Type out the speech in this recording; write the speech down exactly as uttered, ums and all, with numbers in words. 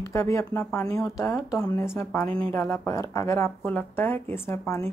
का भी अपना पानी होता है तो हमने इसमें पानी नहीं डाला, पर अगर आपको लगता है कि इसमें पानी।